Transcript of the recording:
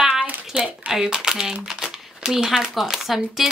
Bag clip opening. We have got some